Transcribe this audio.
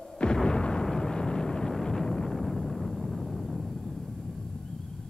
(no speech)